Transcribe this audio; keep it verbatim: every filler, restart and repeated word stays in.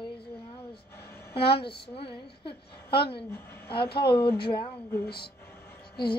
When I was when I'm just swimming, I would I probably would drown, Bruce.